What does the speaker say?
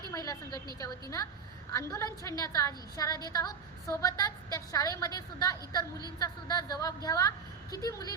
महिला संघटनेच्या वतीनं आंदोलन छेडण्याचा आज इशारा देत आहोत. सोबतच त्या शाळेमध्ये सुद्धा इतर मुलींचा सुद्धा जबाब घ्यावा. किती मुली.